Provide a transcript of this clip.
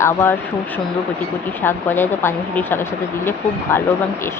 আবার খুব সুন্দর কচি কচি শাক গজায়, তো পাঁচমিশালি শাকের সাথে দিলে খুব ভালো এবং টেস্ট।